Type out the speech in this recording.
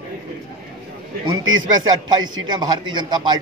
29 में से 28 सीटें भारतीय जनता पार्टी।